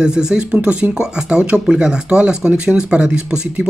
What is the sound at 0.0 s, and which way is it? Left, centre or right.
Speech, centre.